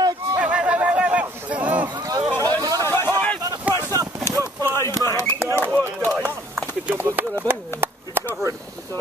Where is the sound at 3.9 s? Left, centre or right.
Right.